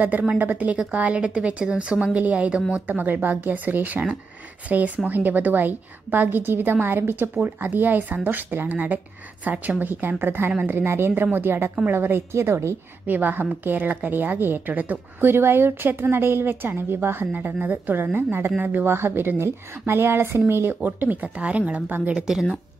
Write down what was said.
കതിർമണ്ഡപത്തിലേക്ക് കാലെടുത്ത് വെച്ചതും സുമംഗലിയായതും മൂത്ത മകൾ ഭാഗ്യ സുരേഷാണ്. ശ്രേയസ് മോഹന്റെ വധുവായി ഭാഗ്യ ജീവിതം ആരംഭിച്ചപ്പോൾ അതിയായ സന്തോഷത്തിലാണ് നടൻ. സാക്ഷ്യം വഹിക്കാൻ പ്രധാനമന്ത്രി നരേന്ദ്രമോദി അടക്കമുള്ളവർ എത്തിയതോടെ വിവാഹം കേരളക്കരയാകെ ഏറ്റെടുത്തു. ഗുരുവായൂർ ക്ഷേത്രനടയിൽ വെച്ചാണ് വിവാഹം നടന്നത്. തുടർന്ന് നടന്ന വിവാഹ വിരുന്നിൽ മലയാള സിനിമയിലെ ഒട്ടുമിക്ക താരങ്ങളും പങ്കെടുത്തിരുന്നു.